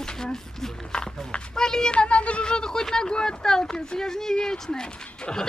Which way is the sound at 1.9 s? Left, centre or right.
Left.